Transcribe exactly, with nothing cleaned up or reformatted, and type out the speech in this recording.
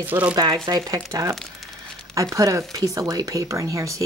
These little bags I picked up, I put a piece of white paper in here so